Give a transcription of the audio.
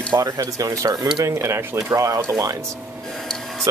Plotter head is going to start moving and actually draw out the lines.